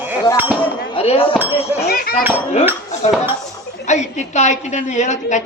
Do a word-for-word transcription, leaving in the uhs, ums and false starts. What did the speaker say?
అరే అక్కడ ఇట్లా ఇట్టి నన్ను ఏ.